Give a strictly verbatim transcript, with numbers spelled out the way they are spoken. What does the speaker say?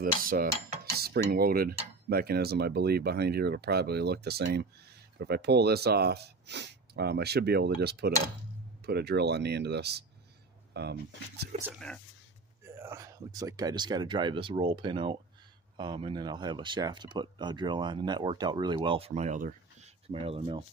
This uh, spring-loaded mechanism, I believe, behind here, it'll probably look the same. But if I pull this off, um, I should be able to just put a put a drill on the end of this. Um, let's see what's in there. Yeah, looks like I just gotta drive this roll pin out, um, and then I'll have a shaft to put a drill on, and that worked out really well for my other for my other mill.